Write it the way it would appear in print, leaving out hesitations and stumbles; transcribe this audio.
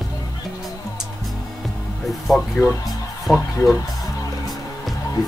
I fuck your.